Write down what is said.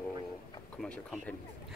Commercial companies.